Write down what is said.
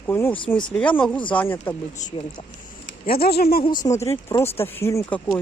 Ну, в смысле, я могу занята быть чем-то. Я даже могу смотреть просто фильм какой-то.